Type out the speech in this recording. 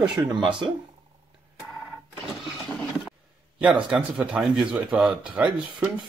Schöne Masse. Ja, das Ganze verteilen wir so etwa 3 bis 5